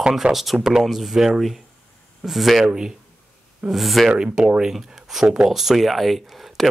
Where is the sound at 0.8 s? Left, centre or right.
Centre.